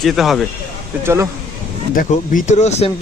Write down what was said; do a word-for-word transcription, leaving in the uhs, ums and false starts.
যেতে হবে। তো চলো দেখো, ভিতরেও সেম।